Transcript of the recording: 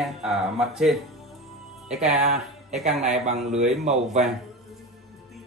Ở mặt trên. E căng này bằng lưới màu vàng.